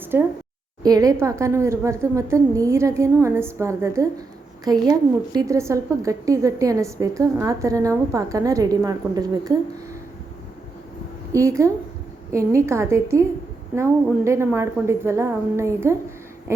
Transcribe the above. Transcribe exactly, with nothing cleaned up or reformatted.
ಎಳೆ ಪಾಕನೂ ಇರಬಾರ್ದು ಮತ್ತು ನೀರಾಗೇನು ಅನ್ನಿಸ್ಬಾರ್ದು. ಅದು ಕೈಯಾಗ ಮುಟ್ಟಿದ್ರೆ ಸ್ವಲ್ಪ ಗಟ್ಟಿ ಗಟ್ಟಿ ಅನ್ನಿಸ್ಬೇಕು. ಆ ಥರ ನಾವು ಪಾಕನ ರೆಡಿ ಮಾಡ್ಕೊಂಡಿರ್ಬೇಕು. ಈಗ ಎಣ್ಣೆ ಕಾದೈತಿ, ನಾವು ಉಂಡೆನ ಮಾಡ್ಕೊಂಡಿದ್ವಲ್ಲ ಅವನ್ನ ಈಗ.